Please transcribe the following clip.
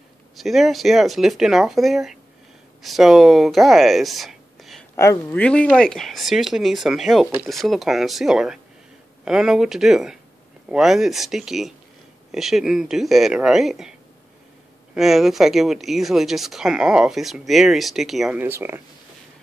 See there? See how it's lifting off of there? So, guys, I really, like, seriously need some help with the silicone sealer. I don't know what to do. Why is it sticky? It shouldn't do that, right? Man, it looks like it would easily just come off. It's very sticky on this one.